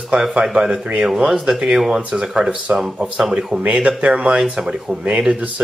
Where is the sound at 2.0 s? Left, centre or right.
Right.